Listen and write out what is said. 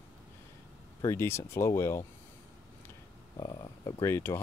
Pretty decent Flowell. Upgraded to